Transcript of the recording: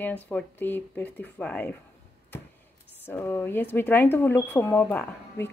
For 355. So yes, we're trying to look for more, but we